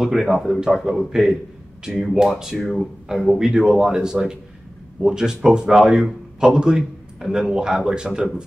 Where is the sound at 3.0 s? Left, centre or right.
Centre.